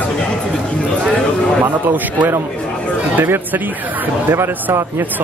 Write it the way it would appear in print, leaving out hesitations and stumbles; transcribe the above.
Má na tloušťku jenom 9,90 něco.